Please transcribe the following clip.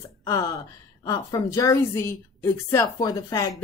From Jersey, except for the fact